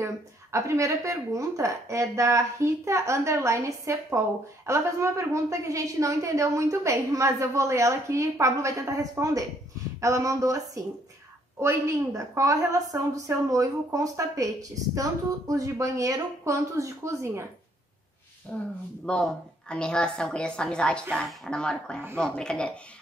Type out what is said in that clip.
A primeira pergunta é da Rita underline Cepol. Ela fez uma pergunta que a gente não entendeu muito bem, mas eu vou ler ela aqui e Pablo vai tentar responder. Ela mandou assim: Oi, linda, qual a relação do seu noivo com os tapetes, tanto os de banheiro quanto os de cozinha? Bom, a minha relação com ele é só amizade, tá? Eu namoro com ela. Bom, brincadeira.